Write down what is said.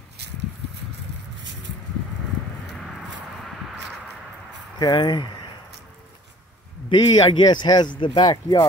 Okay. B, I guess, has the backyard.